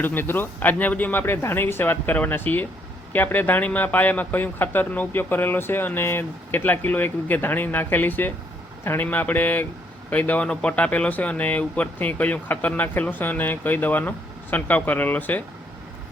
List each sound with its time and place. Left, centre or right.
0.0 s speech: left
1.2 s speech: left